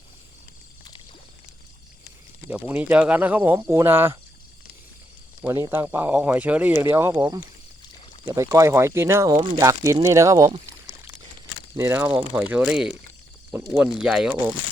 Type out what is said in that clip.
เดี๋ยวพรุ่งนี้เจอกันนะครับผมปูนา วันนี้ตั้งเป้าเอาหอยเชอรี่อย่างเดียวครับผม อย่าไปก้อยหอยกินนะครับผมอยากกินนี่นะครับผม นี่นะครับผมหอยเชอรี่ อ้วนๆใหญ่ครับผม